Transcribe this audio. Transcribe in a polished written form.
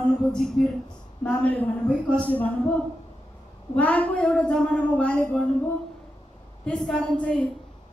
भन्नुभयो, जितवीर मामाले भन्नुभयो कि कसले भन्नुभयो, उहाँको एउटा जमानामा उहाँले गर्नुभयो, त्यसकारण चाहिँ।